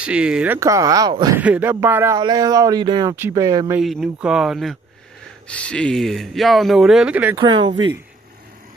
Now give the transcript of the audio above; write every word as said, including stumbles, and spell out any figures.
Shit, that car out. That bought out last all these damn cheap ass made new cars now. Shit, y'all know that. Look at that Crown Vic.